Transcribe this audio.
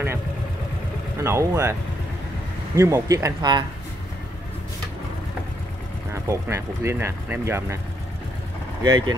Anh em, nó nổ như một chiếc Alpha. Phục nè, phục zin nè, anh em dòm nè, ghê chưa?